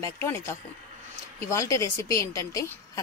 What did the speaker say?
Back to Anitha home. ఇవాళ recipe ఏంటంటే